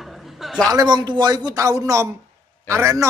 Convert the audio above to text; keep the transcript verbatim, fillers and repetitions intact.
Soale wong tuwa iku tau nom. Arek nom.